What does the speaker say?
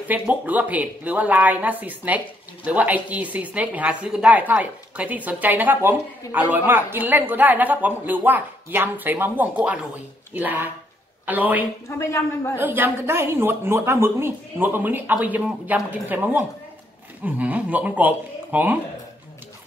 Facebook หรือว่าเพจหรือว่า Line นะ C Snake หรือว่า IG C Snake ไปหาซื้อกันได้ถ้าใครที่สนใจนะครับผม อร่อยมากกินเล่นก็ได้นะครับผมหรือว่ายำใส่มะม่วงก็อร่อยอีลา อร่อย ทำไปยำมันบ่ เออยำกันได้นี่หนวดปลาหมึกนี่หนวดปลาหมึกนี่เอาไปยำกินใส่มะม่วง อือหือหนวดมันกรอบหอม